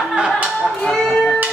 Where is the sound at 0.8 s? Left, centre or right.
Centre.